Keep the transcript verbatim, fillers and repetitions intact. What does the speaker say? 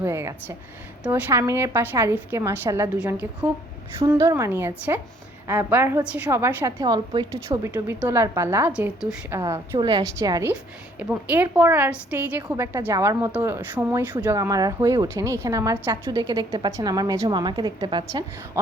হয়ে গেছে। তো শারমিনের পাশে আরিফকে মাশাআল্লাহ দুজনকে খুব সুন্দর মানিয়েছে। এবার হচ্ছে সবার সাথে অল্প একটু ছবি টবি তোলার পালা, যেহেতু চলে আসছে আরিফ। এবং এরপর আর স্টেজে খুব একটা যাওয়ার মতো সময় সুযোগ আমার আর হয়ে ওঠেনি। এখানে আমার চাচুদেরকে দেখতে পাচ্ছেন, আমার মেঝো মামাকে দেখতে পাচ্ছেন।